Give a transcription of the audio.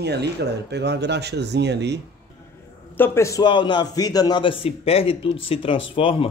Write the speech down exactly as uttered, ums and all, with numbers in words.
Ali, galera, pegar uma graxazinha ali. Então, pessoal, na vida nada se perde, tudo se transforma.